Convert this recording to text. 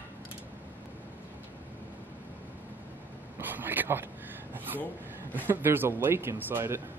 Oh my god. There's a lake inside it.